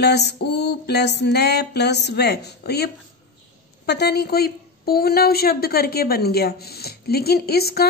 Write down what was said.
plus उ plus न plus व, और ये पता नहीं कोई पूर्णव शब्द करके बन गया, लेकिन इसका